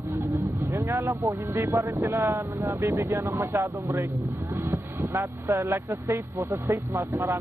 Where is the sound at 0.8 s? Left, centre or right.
Right.